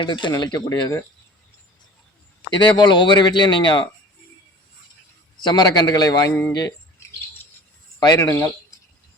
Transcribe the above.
நீடித்து நிலைக்கக்கூடியது. இதே போல் ஒவ்வொரு வீட்லேயும் நீங்கள் செம்மரக்கன்றுகளை வாங்கி பயிரிடுங்கள்.